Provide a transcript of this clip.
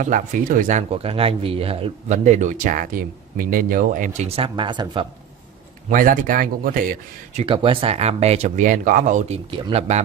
Lãng phí thời gian của các anh vì vấn đề đổi trả thì mình nên nhớ em chính xác mã sản phẩm. Ngoài ra thì các anh cũng có thể truy cập website ambe.vn, gõ vào ô tìm kiếm là